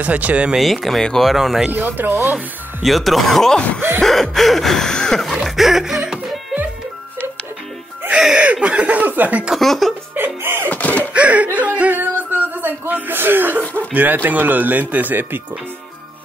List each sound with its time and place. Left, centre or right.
0.0 s speech: right
0.6 s speech: centre
1.7 s speech: right
2.3 s speech: centre
4.0 s gasp: centre
5.2 s speech: centre
8.4 s speech: right
9.6 s speech: centre
10.1 s music: right
10.7 s door: left
11.1 s laughter: right
11.5 s yodeling: right
12.0 s a sound: right
13.0 s speech: right